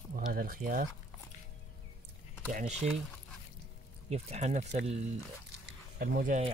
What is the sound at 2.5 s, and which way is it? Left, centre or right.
Speech, right.